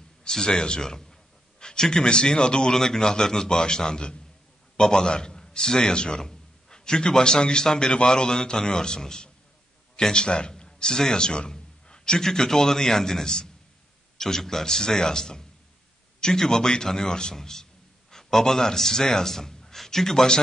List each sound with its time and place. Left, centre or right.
0.3 s a man's voice: left
10.5 s a sound: left
12.2 s a man's voice: centre